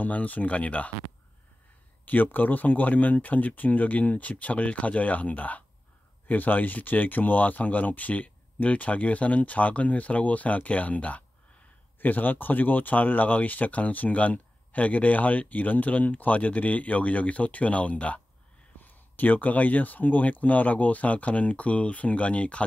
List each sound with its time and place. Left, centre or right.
0.0 s speech: left
2.0 s speech: left